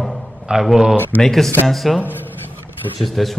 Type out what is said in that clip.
I will make a stencil, which is this